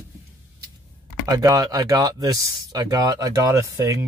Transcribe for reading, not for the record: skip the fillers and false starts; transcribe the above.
I got a thing.